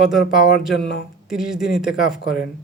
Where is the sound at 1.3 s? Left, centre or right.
Centre.